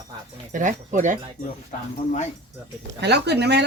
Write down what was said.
ไปไหนปวดไหน อยู่ตามต้นไม้ ให้เราขึ้นนะแม่